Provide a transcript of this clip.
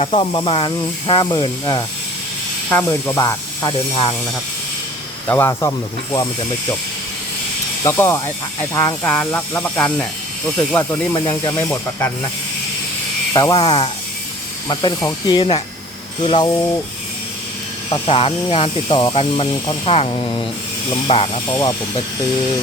ซ่อมประมาณ50,000 50,000กว่าบาทค่าเดินทางนะครับ แต่ว่าซ่อมเนี่ยผมกลัวมันจะไม่จบ แล้วก็ไอทางการรับประกันเนี่ยรู้สึกว่าตัวนี้มันยังจะไม่หมดประกันนะ แต่ว่า มันเป็นของจีนน่ะคือเรา ประสานงานติดต่อกันมันค่อนข้าง ลำบากนะเพราะว่าผมไปซื้อ